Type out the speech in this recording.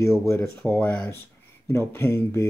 Deal with as far as, paying bills.